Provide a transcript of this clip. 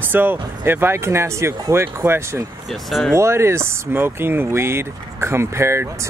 So, if I can ask you a quick question. Yes, sir. What is smoking weed compared